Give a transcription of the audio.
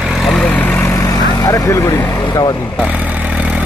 আরে ফেল করি।